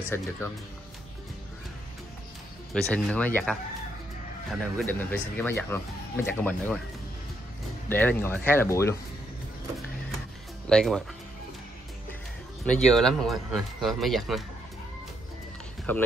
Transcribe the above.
Vệ sinh được không? Vệ sinh cái máy giặt á. Hôm nay mình quyết định mình vệ sinh cái máy giặt luôn, máy giặt của mình nữa các bạn. Để bên ngoài khá là bụi luôn. Đây các bạn, nó dơ lắm các bạn. Máy giặt nè. Hôm nay.